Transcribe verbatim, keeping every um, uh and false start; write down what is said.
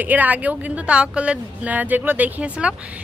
এর আগেও কিন্তু তাওয়াক্কলের যেগুলো দেখিয়েছিলাম।